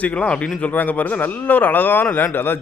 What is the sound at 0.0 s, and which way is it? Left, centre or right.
Speech, centre.